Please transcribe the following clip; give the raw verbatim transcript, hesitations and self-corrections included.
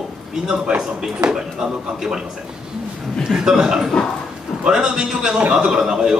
みんなの Python 勉強会には何の関係もありません。ただ、我々の勉強会の方が後から名前を。